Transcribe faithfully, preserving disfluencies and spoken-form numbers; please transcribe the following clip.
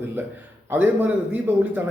இல்லை. அதே மாதிரி அந்த தீப ஒளி தனக்கு.